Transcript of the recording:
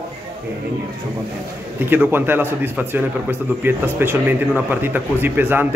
E niente, sono contento. Ti chiedo quant'è la soddisfazione per questa doppietta, specialmente in una partita così pesante.